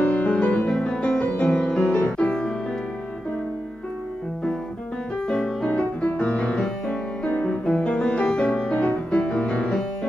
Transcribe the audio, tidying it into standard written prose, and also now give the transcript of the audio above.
(no speech)